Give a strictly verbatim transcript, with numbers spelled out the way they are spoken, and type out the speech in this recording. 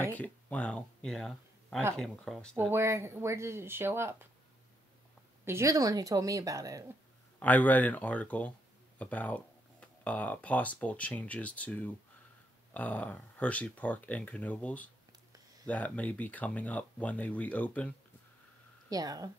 I ca- well, yeah, I Oh. came across it. Well, where where did it show up? Because you're the one who told me about it. I read an article about uh, possible changes to uh, Hersheypark and Knoebels that may be coming up when they reopen. Yeah.